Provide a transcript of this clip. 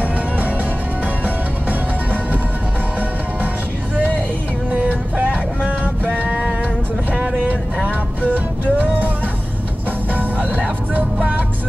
Tuesday evening, pack my bags, I'm heading out the door. I left a box.